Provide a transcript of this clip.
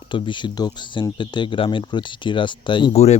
বিশুদ্ধ অক্সিজেন পেতে গ্রামের প্রতিটি রাস্তায় ঘুরে।